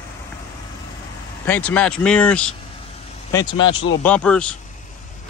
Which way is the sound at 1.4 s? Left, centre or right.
Centre.